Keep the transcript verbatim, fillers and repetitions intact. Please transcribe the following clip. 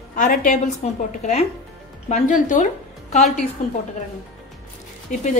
அரை table spoon போட்டுக்கிறேன். மஞ்சள் தூள் கால் டீஸ்பூன் போட்டுக்கிறேங்க. இப்போ இதை